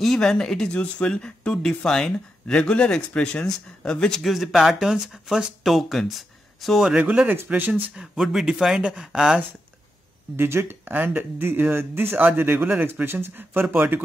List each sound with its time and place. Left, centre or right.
0.0 s speech: centre
4.2 s speech: centre
7.0 s speech: right
7.9 s speech: centre
10.3 s speech: right